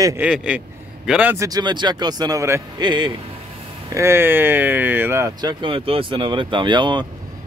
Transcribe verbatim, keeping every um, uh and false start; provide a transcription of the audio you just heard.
Гаранция, че ме чакал се навре. Е, да, чакаме той се навре там. Ямо.